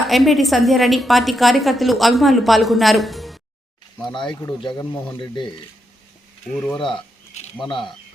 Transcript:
MPT Sandhyarani, party కార్యకర్తలు, అభిమానులు పాల్గొన్నారు. మా నాయకుడు జగన్మోహన్ రెడ్డి ఊరూరా మన